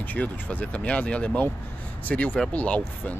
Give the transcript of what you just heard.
Sentido de fazer caminhada em alemão seria o verbo laufen.